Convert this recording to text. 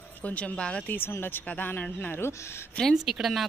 కొంచెం బాగా తీసి ఉండొచ్చు కదా అని అంటున్నారు. ఫ్రెండ్స్, ఇక్కడ నా